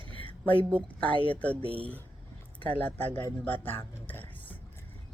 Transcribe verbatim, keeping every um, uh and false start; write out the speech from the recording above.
May book tayo today. Calatagan, Batangas.